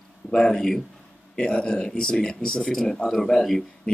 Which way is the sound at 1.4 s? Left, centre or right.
Centre.